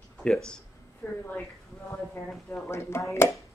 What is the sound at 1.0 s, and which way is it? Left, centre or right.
Speech, left.